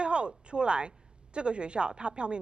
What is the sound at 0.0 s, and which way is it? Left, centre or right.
Speech, right.